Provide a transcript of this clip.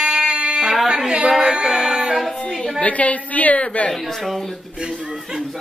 Happy birthday. They can't see everybody. The stone that the builder refused.